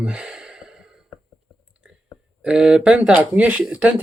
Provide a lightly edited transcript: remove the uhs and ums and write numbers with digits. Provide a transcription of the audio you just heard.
Powiem tak, ten.